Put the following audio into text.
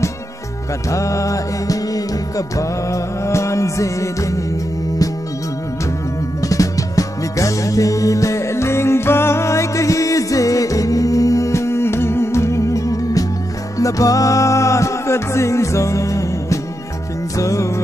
Ka la e ka ban zedin mi gan thei le ling vai ka hi ze in na ban ka jing zong.